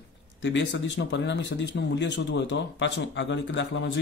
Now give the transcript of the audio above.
તે બે સદિશનો પરિણામી સદિશનું મૂલ્ય શોધવું હોય તો પાછું આગળ એક દાખલામાં.